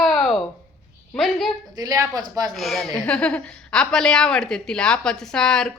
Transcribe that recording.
म्हण ग. तिला आपाच पाजलं झालंय. आपाला आवडते तिला, आपाचं सारखं.